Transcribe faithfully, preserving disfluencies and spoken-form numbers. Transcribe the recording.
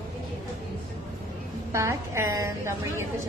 Back and আমরা ইয়েতে।